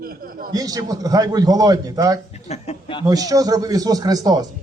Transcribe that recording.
Інші хай будуть голодні, так? Ну що зробив Ісус Христос?